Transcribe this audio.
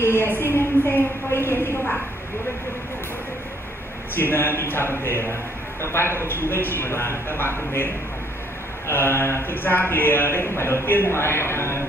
Thì xin em xem có ý kiến gì không ạ? Xin kính chào toàn thể các bác, các chú, các chị và các bạn thân mến. Thực ra thì đây không phải đầu tiên mà.